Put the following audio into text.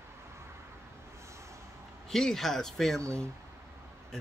He has family.